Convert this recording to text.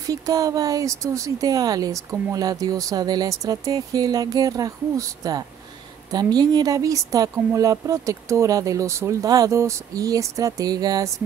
Personificaba estos ideales como la diosa de la estrategia y la guerra justa. También era vista como la protectora de los soldados y estrategas.